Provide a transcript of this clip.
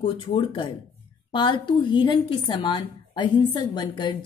को छोड़कर पालतू हिरन के समान अहिंसक बनकर।